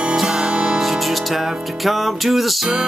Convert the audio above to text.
Sometimes you just have to come to the surface.